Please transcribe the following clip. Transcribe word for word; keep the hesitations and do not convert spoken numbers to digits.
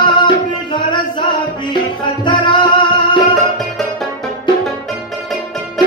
بې غرضه بې خطره.